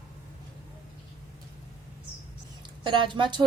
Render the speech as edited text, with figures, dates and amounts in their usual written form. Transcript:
Rajma.